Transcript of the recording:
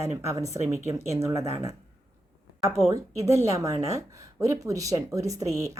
അവൻ ശ്രമിക്കും എന്നുള്ളതാണ്. അപ്പോൾ ഇതെല്ലാമാണ് ഒരു പുരുഷൻ ഒരു സ്ത്രീയെ